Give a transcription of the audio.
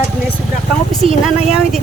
Goodness, sobra. Pang opisina na yaw, hindi.